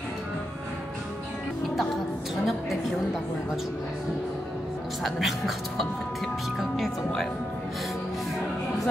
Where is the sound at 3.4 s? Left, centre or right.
Centre.